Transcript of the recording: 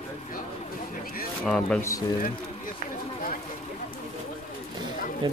А, большие.